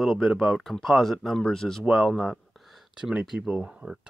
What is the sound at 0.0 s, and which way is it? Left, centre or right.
Speech, centre.